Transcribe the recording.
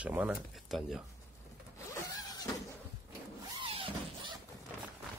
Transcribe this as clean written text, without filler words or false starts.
Semanas están ya.